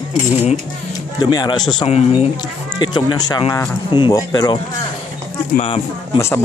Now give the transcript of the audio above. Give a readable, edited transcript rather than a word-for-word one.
Daw may ara sa sang itlog na siya nga humok, pero masabor.